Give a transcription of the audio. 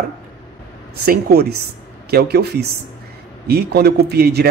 sem cores, que é o que eu fiz. E quando eu copiei direto